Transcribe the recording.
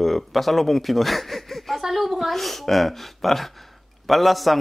Pasalubong Pinoy. Pasalubong 아니고. 네, 빨라상.